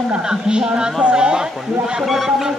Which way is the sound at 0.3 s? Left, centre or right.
Right.